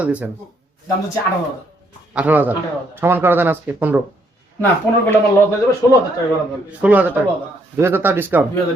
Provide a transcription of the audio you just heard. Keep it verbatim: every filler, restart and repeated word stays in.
দিচ্ছেন? দাম হচ্ছে আঠারো হাজার। আঠারো হাজার। আঠারো হাজার। সমান করা দেন আজকে পনেরো। না, পনেরো করলে আমার লস হয়ে যাবে, ষোলো হাজার টাকা করা যাবে। ষোলো হাজার টাকা, দুই হাজার টাকা ডিসকাউন্ট। দুই হাজার।